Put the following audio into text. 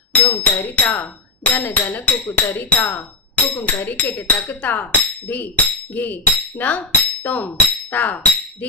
झुम तरिता जन जन कुकुतरिता कुकुम तरी किट तकता धी घी न तुम ता।